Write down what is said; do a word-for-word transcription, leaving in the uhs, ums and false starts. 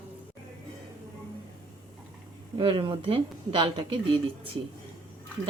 এবার এর মধ্যে ডালটাকে দিয়ে দিচ্ছি।